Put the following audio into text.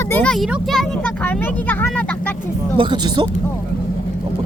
내가 이렇게 하니까 갈매기가 하나 낚아챘어. 낚아챘어? 어.